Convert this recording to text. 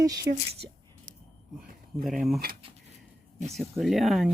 Щастя. Беремо ось окулянь.